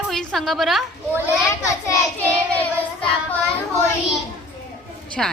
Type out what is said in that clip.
होईल सांगा बरं. ओल्या कचऱ्याचे व्यवस्थापन होईल. छान.